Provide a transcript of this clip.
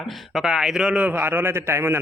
ఒక 5 రోజులు 6 రోజులు అయితే టైం ఉంది.